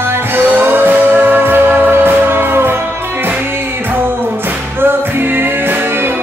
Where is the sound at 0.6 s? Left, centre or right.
Right.